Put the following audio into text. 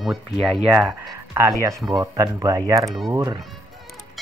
Biaya alias mboten bayar, lur.